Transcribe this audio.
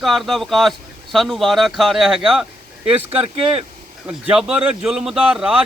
سرکار دا وکاس سانوں وارا کھا رہیا ہیگا۔ اس کر کے جبر ظلم دا راج۔